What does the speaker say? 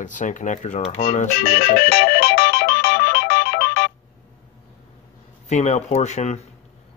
The same connectors on our harness. We will take the female portion.